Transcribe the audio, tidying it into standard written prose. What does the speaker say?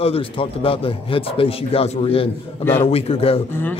Others talked about the headspace you guys were in about a week ago.